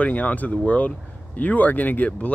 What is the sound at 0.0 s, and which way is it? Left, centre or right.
Speech, left.